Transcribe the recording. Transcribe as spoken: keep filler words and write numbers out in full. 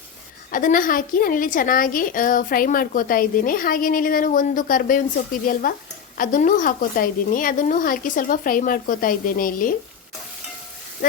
ಅದನ್ನು ಹಾಕಿ ನಾನಿಲ್ಲಿ ಚೆನ್ನಾಗಿ ಫ್ರೈ ಮಾಡ್ಕೋತಾ ಇದ್ದೀನಿ. ಹಾಗೇನೆ ಇಲ್ಲಿ ನಾನು ಒಂದು ಕರ್ಬೇವಿನ ಸೊಪ್ಪು ಇದೆಯಲ್ವಾ, ಅದನ್ನು ಹಾಕೋತಾ ಇದ್ದೀನಿ. ಅದನ್ನು ಹಾಕಿ ಸ್ವಲ್ಪ ಫ್ರೈ ಮಾಡ್ಕೋತಾ ಇದ್ದೇನೆ ಇಲ್ಲಿ.